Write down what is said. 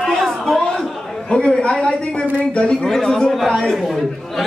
First ball. Okay, wait, I think we're playing gully cricket, so it's a trial ball.